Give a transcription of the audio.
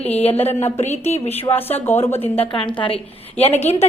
ಎಲ್ಲರನ್ನ ಪ್ರೀತಿ, ವಿಶ್ವಾಸ, ಗೌರವದಿಂದ ಕಾಣ್ತಾರೆ. ಎನಗಿಂತ.